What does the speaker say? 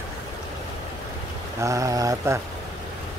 아따.